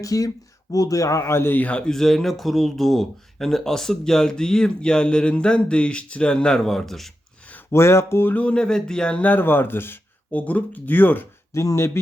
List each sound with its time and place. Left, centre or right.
0.0 s a man's voice: left
1.5 s speech: left
1.9 s speech: centre
7.7 s speech: left
8.3 s speech: left
8.5 s speech: centre
9.3 s speech: left
10.3 s speech: left
11.5 s speech: left